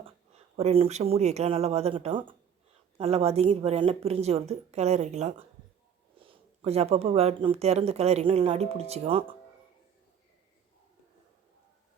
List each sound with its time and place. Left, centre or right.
0.5 s speech: right